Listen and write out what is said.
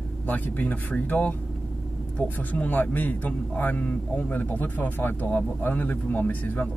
like it being a 3-door. But for someone like me, I won't really bothered for a 5-door. I only live with my missus, we haven't got